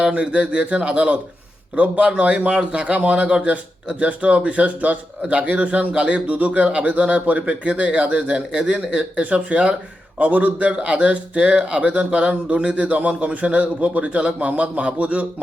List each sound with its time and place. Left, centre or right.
0.0 s a man's voice: right
7.7 s speech: right
9.2 s speech: right
10.2 s a man's voice: right